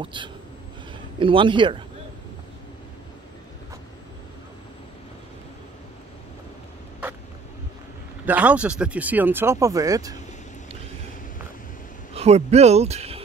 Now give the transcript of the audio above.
In one here. The houses that you see on top of it were built